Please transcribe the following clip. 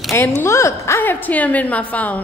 And look, I have Tim in my phone.